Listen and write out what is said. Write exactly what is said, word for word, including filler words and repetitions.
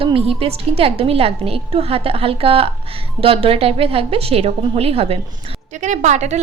মিহি পেস্ট কিন্তু একদমই লাগবে না, একটু হাতা হালকা দরদরে টাইপের থাকবে, সেই রকম হলেই হবে। তো এখানে বাটাটা।